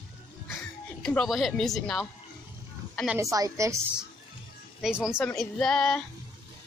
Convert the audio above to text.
You can probably hit music now. And then it's like this. There's 170 there.